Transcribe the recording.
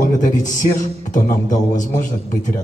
Благодарить всех, кто нам дал возможность быть рядом.